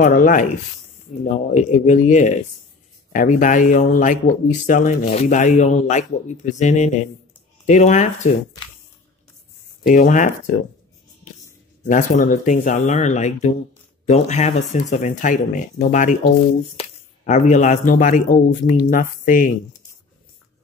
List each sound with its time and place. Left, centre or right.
0.0 s speech: left
9.8 s speech: left
11.9 s speech: left